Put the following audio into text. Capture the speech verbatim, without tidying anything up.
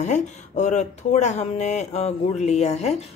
है और थोड़ा हमने गुड़ लिया है।